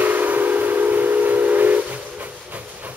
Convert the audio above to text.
(no speech)